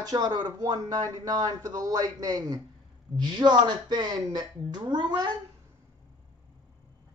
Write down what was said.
Auto out of 199 for the Lightning, Jonathan Drouin.